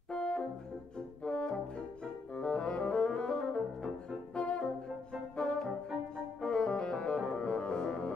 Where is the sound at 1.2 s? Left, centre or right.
Centre.